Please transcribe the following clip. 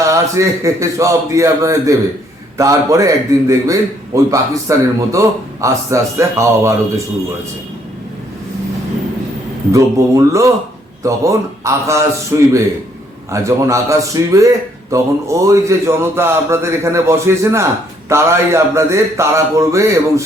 আছে সব দিয়ে আপনাদের দেবে। তারপরে একদিন দেখবেন ওই পাকিস্তানের মতো আস্তে আস্তে হাওয়া বার হতে শুরু করেছে। দ্রব্যমূল্য তখন আকাশ ছুঁইবে। আর যখন আকাশ ছুঁইবে তখন ওই যে জনতা আপনাদের এখানে বসিয়েছে না, তারাই আপনাদের তাড়া করবে এবং।